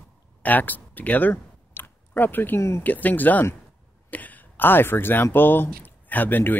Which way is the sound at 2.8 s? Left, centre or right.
Left.